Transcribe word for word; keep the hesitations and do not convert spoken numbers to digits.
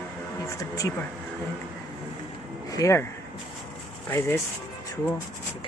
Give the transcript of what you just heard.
It's the cheaper. Here, by this two, you